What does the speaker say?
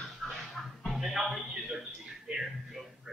And how many kids are too scared to go?